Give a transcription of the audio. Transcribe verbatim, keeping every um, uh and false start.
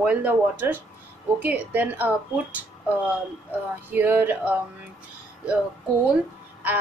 Boil the water. Okay, then uh, put uh, uh, here um, uh, coal.